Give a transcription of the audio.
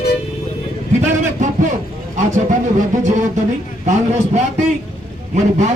విధానమే తప్పు. ఆ చట్టాన్ని రద్దు చేయొద్దని కాంగ్రెస్ పార్టీ మరి.